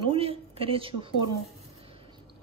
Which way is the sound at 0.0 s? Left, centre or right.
Centre.